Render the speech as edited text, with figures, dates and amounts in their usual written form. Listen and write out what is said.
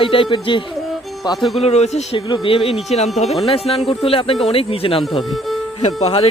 এই টাইপের যে পাথরগুলো রয়েছে সেগুলো বেয়ে বেয়ে নিচে নামতে হবে। ঝর্ণায় স্নান করতে হলে আপনাকে অনেক নিচে নামতে হবে। পাহাড়ের।